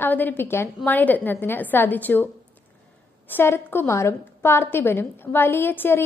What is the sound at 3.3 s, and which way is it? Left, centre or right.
A woman's voice, left.